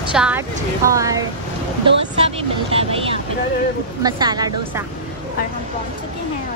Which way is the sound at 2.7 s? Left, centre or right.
Centre.